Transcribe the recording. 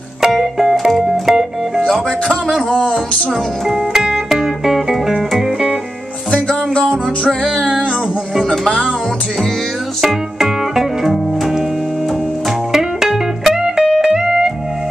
You'll be coming home soon. I think I'm gonna drown in my own tears.